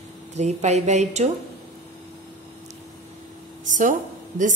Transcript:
3 pi by 2. So this